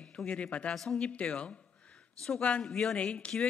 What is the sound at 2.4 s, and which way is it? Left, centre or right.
Speech, left.